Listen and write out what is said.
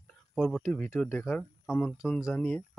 পরবর্তী ভিডিও দেখার আমন্ত্রণ জানিয়ে।